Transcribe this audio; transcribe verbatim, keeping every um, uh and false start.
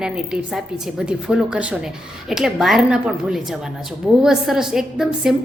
નાની ટિપ્સ આપી છે, બધી ફોલો કરશો ને એટલે બહારના પણ ભૂલી જવાના છો. બહુ જ સરસ, એકદમ સિમ્પલ.